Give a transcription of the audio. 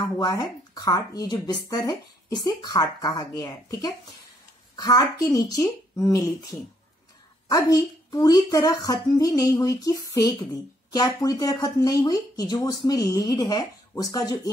हुआ है खाट, ये जो बिस्तर है इसे खाट कहा गया है, ठीक है। खाट के नीचे मिली थी। अभी पूरी तरह खत्म भी नहीं हुई कि फेंक दी। क्या पूरी तरह खत्म नहीं हुई कि जो उसमें लीड है उसका जो